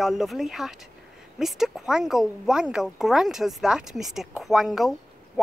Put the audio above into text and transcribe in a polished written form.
Your lovely hat. Mr. Quangle Wangle, grant us that, Mr. Quangle.